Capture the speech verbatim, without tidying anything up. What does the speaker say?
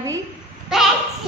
अभी?